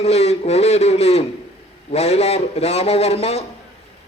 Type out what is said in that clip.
കൊള്ളയടികളെയും Vayalar Ramavarma.